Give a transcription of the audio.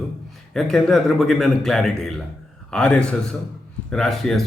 ಯಾಕೆಂದರೆ ಅದ್ರ ಬಗ್ಗೆ ನನಗೆ ಕ್ಲಾರಿಟಿ ಇಲ್ಲ. RSS ರಾಷ್ಟ್ರೀಯ.